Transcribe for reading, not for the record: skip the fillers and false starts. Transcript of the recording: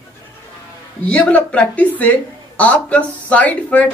ये वाला प्रैक्टिस से आपका साइड फैट।